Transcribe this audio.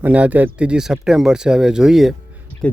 અને અત્યારે 3 સપ્ટેમ્બર છે. હવે જોઈએ કે.